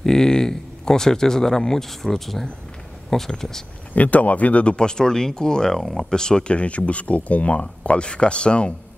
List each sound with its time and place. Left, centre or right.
0.0 s speech: centre
3.9 s speech: left
4.7 s speech: centre
6.5 s speech: left